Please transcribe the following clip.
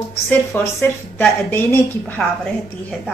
सिर्फ और सिर्फ देने की भाव रहती है।